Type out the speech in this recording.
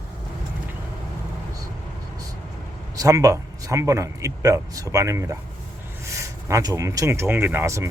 3번은 입변 서반입니다. 난초 엄청 좋은 게 나왔습니다.